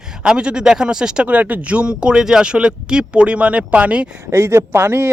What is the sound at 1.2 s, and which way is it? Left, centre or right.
Speech, right.